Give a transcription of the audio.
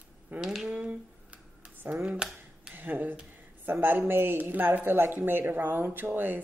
Somebody made, you might have feel like you made the wrong choice.